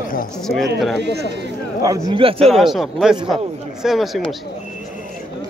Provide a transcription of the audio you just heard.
600 درهم. عبد النبي حتى عاشور الله يسخر. سير ماشي مشكل.